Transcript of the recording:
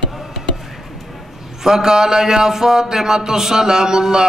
فقال: يا فاطمة سلام الله.